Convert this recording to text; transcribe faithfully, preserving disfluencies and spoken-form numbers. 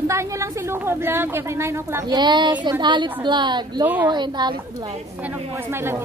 Puntahan nyo lang si Luho Vlog every nine o'clock. Yes, and Alex Vlog. Loho and Alex Vlog. And of course, my love.